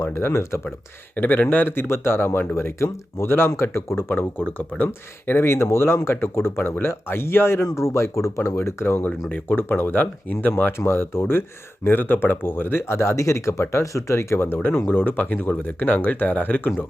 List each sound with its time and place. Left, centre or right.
0.0 s speech: left
1.1 s speech: left
4.4 s speech: left
4.9 s speech: left
9.3 s speech: left
14.4 s speech: left